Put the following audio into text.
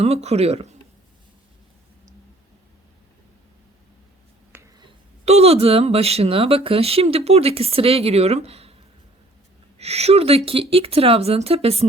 Kuruyorum. Doladığım başını bakın şimdi buradaki sıraya giriyorum. Şuradaki ilk trabzanın tepesine.